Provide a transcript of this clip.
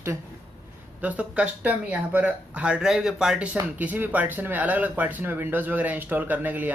दोस्तों कस्टम यहाँ पर हार्ड ड्राइव के पार्टीशन, किसी भी पार्टीशन में अलग अलग पार्टीशन में विंडोज़ वगैरह इंस्टॉल करने के लिए।